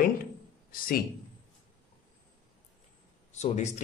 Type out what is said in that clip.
C. So these